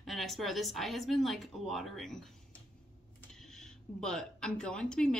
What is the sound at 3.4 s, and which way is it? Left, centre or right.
Speech, centre.